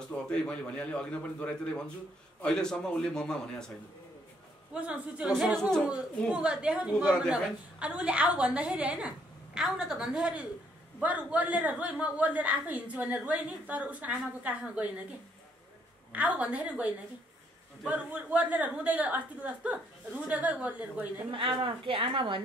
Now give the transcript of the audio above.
जस्तो अब त्यही मैले भनिहालेँ, अघि नै पनि दोहोऱ्याइतिरै भन्छु, अहिलेसम्म उसले मम्मा भनेको छैन। कोसँग सुच्यो अनि उसले आऊ भन्दाखेरि होइन, आउन त भन्दाखेरि बरु ओर्लेर रोइ, म ओर्लेर आफै हिँड्छु भनेर रोइ नि, तर उसको आमाको काखमा गइनँ कि, आऊ भन्दाखेरि गइनँ कि, बरु ओर्लेर रुँदै गयो अस्तिको जस्तो रुँदै गयो, ओर्लेर गइनँ। आमा के आमा।